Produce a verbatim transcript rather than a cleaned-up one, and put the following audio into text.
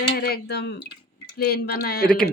একদম প্লেন বানায়। এটা কি?